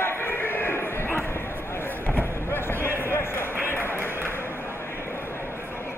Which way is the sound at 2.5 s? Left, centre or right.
Left.